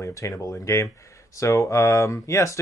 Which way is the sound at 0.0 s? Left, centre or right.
Left.